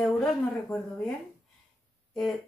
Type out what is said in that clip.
Euros, no recuerdo bien.